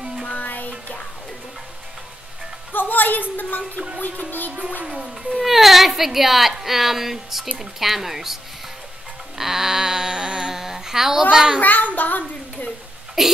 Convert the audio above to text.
My god. But why isn't the monkey boy doing anything? I forgot. Stupid camos. How about round 102?